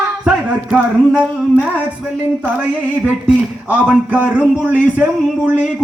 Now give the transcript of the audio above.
சைவர் கர்னல் மேக்ஸ்வெல்லின் தலையை வெட்டி அவன் கரும்புள்ளி செம்புள்ளி.